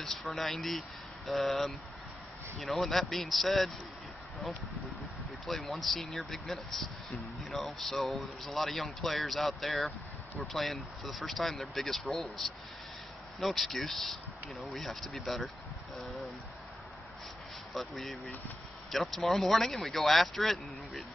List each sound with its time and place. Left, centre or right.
0.0 s speech: centre
5.5 s speech: centre
17.7 s speech: centre